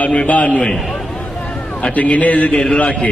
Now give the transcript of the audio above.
Banwe banwe atengeneze gari lake.